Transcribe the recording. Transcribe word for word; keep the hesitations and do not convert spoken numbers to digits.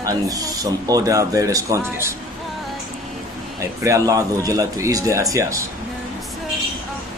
And some other various countries. I pray Allah Azza wa Jalla to ease their affairs.